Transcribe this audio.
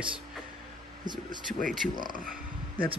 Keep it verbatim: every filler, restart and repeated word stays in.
Because it was too, way too long. That's